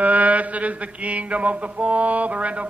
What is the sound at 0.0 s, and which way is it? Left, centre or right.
Mantra, right.